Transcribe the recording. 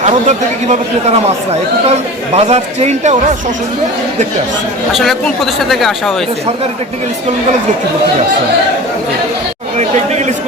আড়তদার থেকে কিভাবে ক্রেতারা মাছ নেয়, টোটাল বাজার চেইনটা ওরা সশরীরে দেখতে আসছে। আসলে কোন প্রতিষ্ঠান থেকে আসা হয়েছে? সরকারি technical school college Lakshmipur থেকে আসছে। টেকনিক্যাল।